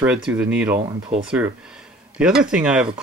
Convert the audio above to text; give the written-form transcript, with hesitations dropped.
Thread through the needle and pull through. The other thing I have a